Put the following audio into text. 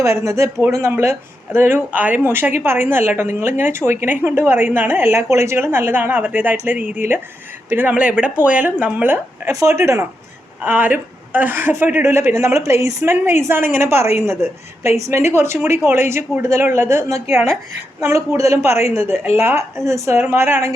വരുന്നത്. എപ്പോഴും നമ്മൾ അതൊരു ആരെയും മോശമാക്കി പറയുന്നതല്ല കേട്ടോ, നിങ്ങളിങ്ങനെ ചോദിക്കണേ കൊണ്ട് പറയുന്നതാണ്. എല്ലാ കോളേജുകളും നല്ലതാണ് അവരുടേതായിട്ടുള്ള രീതിയിൽ. പിന്നെ നമ്മൾ എവിടെ പോയാലും നമ്മൾ എഫേർട്ട് ഇടണം, ആരും എഫേർട്ട് ഇടില്ല. പിന്നെ നമ്മൾ പ്ലേസ്മെൻറ്റ് വൈസാണ് ഇങ്ങനെ പറയുന്നത്. പ്ലേസ്മെൻറ്റ് കുറച്ചും കൂടി കോളേജ് കൂടുതലുള്ളത് എന്നൊക്കെയാണ് നമ്മൾ കൂടുതലും പറയുന്നത്. എല്ലാ സാർമാരാണെങ്കിലും.